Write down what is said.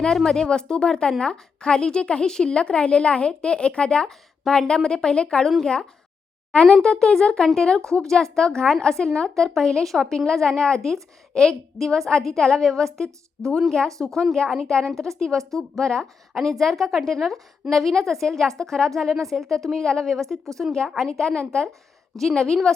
कंटेनरमध्ये वस्तू भरताना खाली जे काही शिल्लक राहिलेलं आहे ते एखाद्या भांड्यामध्ये पहिले काढून घ्या. त्यानंतर ते जर कंटेनर खूप जास्त घाण असेल ना, तर पहिले शॉपिंगला जाण्याआधीच एक दिवस आधी त्याला व्यवस्थित धुवून घ्या, सुकवून घ्या आणि त्यानंतरच ती वस्तू भरा. आणि जर का कंटेनर नवीनच असेल, जास्त खराब झालं नसेल, तर तुम्ही त्याला व्यवस्थित पुसून घ्या आणि त्यानंतर जी नवीन वस्तू.